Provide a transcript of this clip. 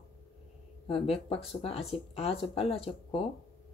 맥박수가 아주, 아주 빨라졌고.